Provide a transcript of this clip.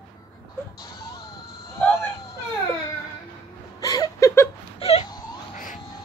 Mommy.